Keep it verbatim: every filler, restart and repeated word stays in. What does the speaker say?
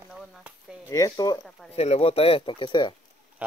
Y esto se le bota esto, que sea.